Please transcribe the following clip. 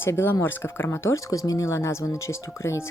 Біломорська в Краматорську змінила назву на честь української.